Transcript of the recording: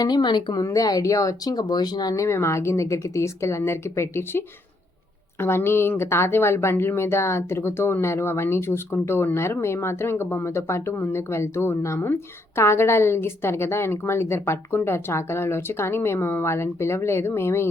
అని మనకి ముందే ఐడియా వచ్చి ఇంకా భోజనాన్ని మేము ఆగిన దగ్గరికి తీసుకెళ్ళి అందరికీ పెట్టించి అవన్నీ ఇంకా తాతయ్య వాళ్ళ బండ్ల మీద తిరుగుతూ ఉన్నారు, అవన్నీ చూసుకుంటూ ఉన్నారు. మేము మాత్రం ఇంకా బొమ్మతో పాటు ముందుకు వెళ్తూ ఉన్నాము. కాగడాలు వెలిగిస్తారు కదా, వెనక మళ్ళీ ఇద్దరు పట్టుకుంటారు చాకలలో వచ్చి, కానీ మేము వాళ్ళని పిలవలేదు, మేమే.